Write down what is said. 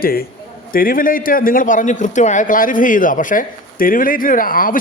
തെരുവ് ലൈറ്റ് നിങ്ങൾ പറഞ്ഞു കൃത്യമായി ക്ലാരിഫൈ ചെയ്തതാണ്. പക്ഷേ തെരുവ് ലൈറ്റിന് ഒരു ആവശ്യം.